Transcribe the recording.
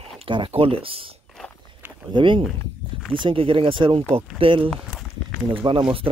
Caracoles. Oiga bien, dicen que quieren hacer un cóctel y nos van a mostrar.